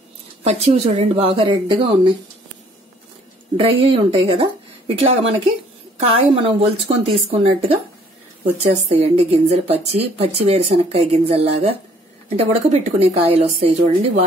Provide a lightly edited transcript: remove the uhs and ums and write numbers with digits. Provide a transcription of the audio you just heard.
పచ్చివి చూడండి బాగా రెడ్గా ఉన్నాయి, డ్రై అయి ఉంటాయి కదా. ఇట్లా మనకి కాయ మనం ఒలుచుకొని తీసుకున్నట్టుగా వచ్చేస్తాయండి గింజలు. పచ్చి పచ్చి వేరుశనక్కాయ గింజల్లాగా, అంటే ఉడకబెట్టుకునే కాయలు వస్తాయి చూడండి.